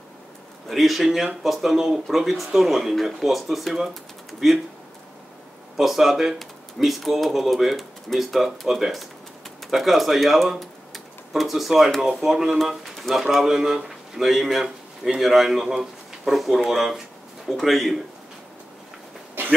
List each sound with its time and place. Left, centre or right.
0.7 s speech: centre
5.8 s speech: centre
19.4 s vehicle: right